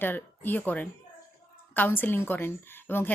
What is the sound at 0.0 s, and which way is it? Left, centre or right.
A woman's voice, left.